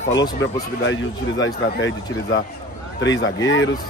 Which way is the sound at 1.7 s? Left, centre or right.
Left.